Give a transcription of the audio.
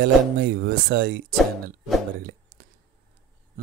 வேளாண்மை விவசாயி சேனல் நண்பர்களே.